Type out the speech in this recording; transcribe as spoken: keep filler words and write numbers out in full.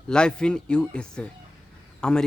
Life in U S A. America.